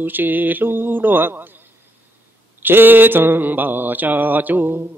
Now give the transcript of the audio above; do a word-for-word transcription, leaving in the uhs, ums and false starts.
是路诺，这曾把下就。